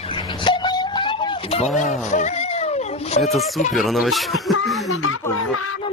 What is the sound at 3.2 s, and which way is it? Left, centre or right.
Speech, centre.